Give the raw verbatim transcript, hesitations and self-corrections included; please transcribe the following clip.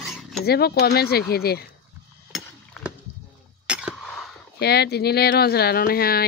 Jebo comment se khede. Khe tinile ronjra rong ha.